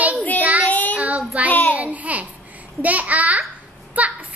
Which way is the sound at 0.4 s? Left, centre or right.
Right.